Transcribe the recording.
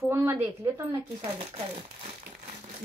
Phone में देख लियो तुमने किसा दिखा है।